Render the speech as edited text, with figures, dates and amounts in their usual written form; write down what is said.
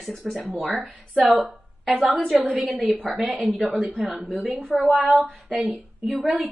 6% more. So as long as you're living in the apartment and you don't really plan on moving for a while, then you really